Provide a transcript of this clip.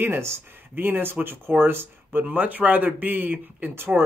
Venus, which of course would much rather be in Taurus.